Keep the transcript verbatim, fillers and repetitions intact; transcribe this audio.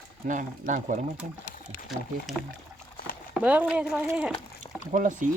น้ำล้างขวดลงมาครับโอเคครับ เบิ้งแม่จะมาให้ คนละสี